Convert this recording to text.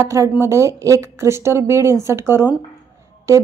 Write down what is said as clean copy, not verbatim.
थ्रेडमध्ये एक crystal Beed insert करून ते.